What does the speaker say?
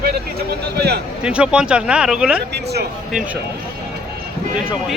350 ভাইয়া। 350 না? আর ওগুলো? 300। 300, 300।